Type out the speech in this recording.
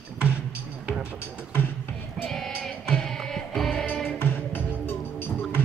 Yeah, wrap up there. That's fine.